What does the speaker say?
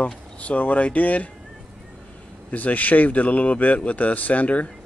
So what I did is I shaved it a little bit with a sander.